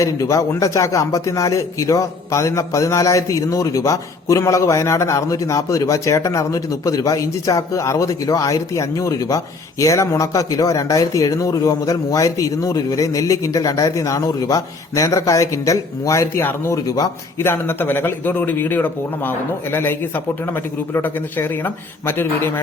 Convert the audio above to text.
രൂപ. ഉണ്ടച്ചാക്ക് 54 കിലോ 14,200 രൂപ. കുരുമുളക് വയനാടൻ 640 രൂപ. ചേട്ടൻ 630 രൂപ. ഇഞ്ചിച്ചാക്ക് 60 കിലോ 1500 രൂപ. ഏലം ഉണക്ക കിലോ 2700 രൂപ മുതൽ 3200 രൂപ വരെ. നെല്ല് കിൻഡൽ 2400 രൂപ. നേന്ത്രക്കായ കിൻഡൽ 3600 രൂപ. ഇതാണ് ഇന്നത്തെ വിലകൾ. ഇതോടുകൂടി വീഡിയോയുടെ പൂർണ്ണമാകുന്നു. എല്ലാം ലൈക്ക് സപ്പോർട്ട് ചെയ്യണം. മറ്റു ഗ്രൂപ്പിലോട്ടൊക്കെ ഒന്ന് ഷെയർ ചെയ്യണം. മറ്റൊരു വീഡിയോ.